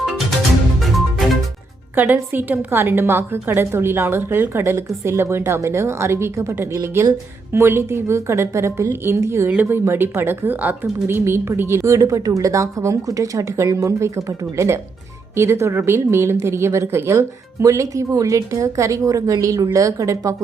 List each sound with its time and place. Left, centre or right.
0.8 s music: centre
2.0 s a woman's voice: right